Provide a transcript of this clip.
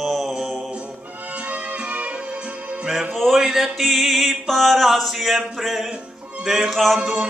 Me voy de ti para siempre, dejando un